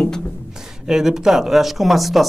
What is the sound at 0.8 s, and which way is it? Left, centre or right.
Speech, centre.